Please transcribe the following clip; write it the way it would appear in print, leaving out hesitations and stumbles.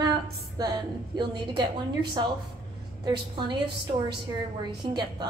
Mats, then you'll need to get one yourself. There's plenty of stores here where you can get them.